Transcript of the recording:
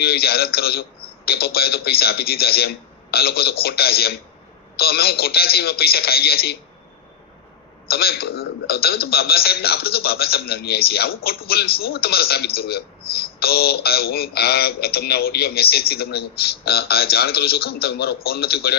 એવી જાહેરાત કરો છો કે પપ્પાએ તો પૈસા આપી દીધા છે એમ, આ લોકો તો ખોટા છે એમ. તો અમે હું ખોટા છીએ? અમે પૈસા ખાઈ ગયા છીએ? તમે તો બાબા સાહેબ, આપણે તો બાબા સાહેબના અનુયાયી છીએ. આવું ખોટું બોલે શું તમારે સાબિત કરવું એમ? તો હું આ તમને ઓડિયો મેસેજથી તમને આ જાણ કરું છું કે તમે મારો ફોન નથી પડ્યો.